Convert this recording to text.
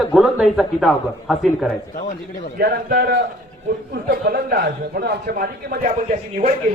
गोलंदाजीचा किताब हासिल करायचा. यानंतर उत्कृष्ट फलंदाज म्हणून आमच्या मालिकेमध्ये आपण ज्याची निवड केली.